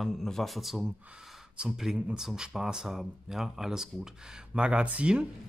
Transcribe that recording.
Eine Waffe zum Plinken, zum Spaß haben. Ja, alles gut. Magazin.